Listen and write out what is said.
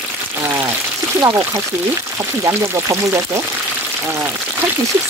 치킨하고 같이 같은 양념으로 버물려서 한 끼.